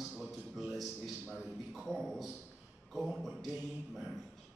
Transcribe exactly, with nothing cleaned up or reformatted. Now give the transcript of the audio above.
God to bless this marriage because God ordained marriage.